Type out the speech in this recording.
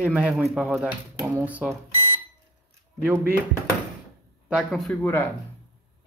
Mas é ruim para rodar com a mão só. Deu bip, tá configurado.